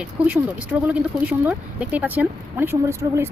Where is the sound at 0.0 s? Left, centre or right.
Centre.